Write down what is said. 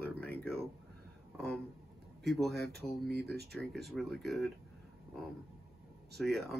Mango. People have told me this drink is really good. So yeah, I'm